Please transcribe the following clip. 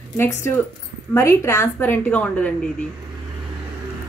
Next మరీ ట్రాన్స్పరెంట్గా ఉండదండి ఇది.